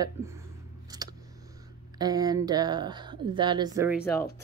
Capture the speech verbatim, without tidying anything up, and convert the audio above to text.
And uh, that is the result.